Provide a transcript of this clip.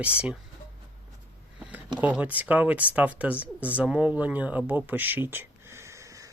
Кого цікавить, ставте замовлення або пишіть.